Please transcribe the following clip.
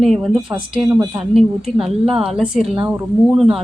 வந்து ஃபஸ்ட்டே நம்ம தண்ணி ஊற்றி நல்லா அலசிடலாம். ஒரு 3-4.